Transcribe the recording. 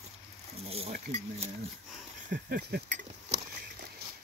I'm a lucky man.